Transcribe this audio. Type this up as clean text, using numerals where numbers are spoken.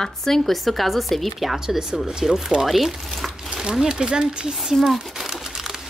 In questo caso, se vi piace, adesso ve lo tiro fuori. Mamma mia, è pesantissimo.